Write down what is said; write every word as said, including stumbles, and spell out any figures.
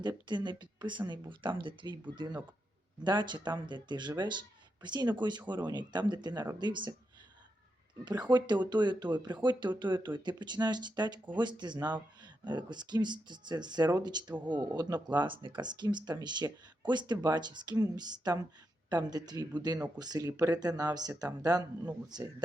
Де б ти не підписаний був, там, де твій будинок, дача, там, де ти живеш, постійно когось хоронять, там, де ти народився. Приходьте отой, отой, приходьте отой, отой. Ти починаєш читати, когось ти знав, е, з кимсь це, це родич твого однокласника, з кимсь там іще, когось ти бачив, з кимсь там, там, де твій будинок у селі, перетинався там, да, ну, це,